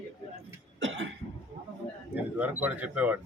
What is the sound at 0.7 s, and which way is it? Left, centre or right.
Cough, right.